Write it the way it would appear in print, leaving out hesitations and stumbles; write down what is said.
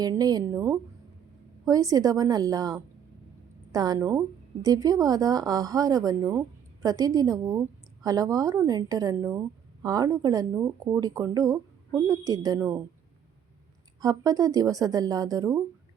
ಎಣ್ಣೆಯನ್ನು ಹೊಯ್ಯಿಸಿದವನಲ್ಲ. ತಾನು ದಿವ್ಯವಾದ ಆಹಾರವನ್ನು ಪ್ರತಿದಿನವೂ ಹಲವಾರು ನೆಂಟರನ್ನೂ ಆಳುಗಳನ್ನೂ ಕೂಡಿಕೊಂಡು ಉಣ್ಣುತ್ತಿದ್ದನು. ಹಬ್ಬದ ದಿವಸದಲ್ಲಾದರೂ.